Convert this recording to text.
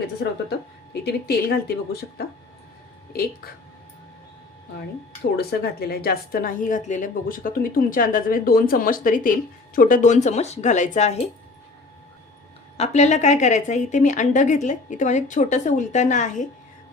सर्वप्रथम इथे मी तेल घालते, बघू शकता, एक आणि थोडंसं घातलेलं आहे, जास्त नाही घातलेलं आहे. बघू शकता तुम्ही तुमच्या अंदाजाने 2 चम्मच तरी तेल, छोटं 2 चम्मच घालायचं आहे. आपल्याला काय करायचं आहे, इथे मी अंडं घेतलं, इथे माझं एक छोटंसं उलताना आहे.